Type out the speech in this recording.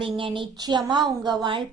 நிச்சயமா உங்க வாழ்க்கை.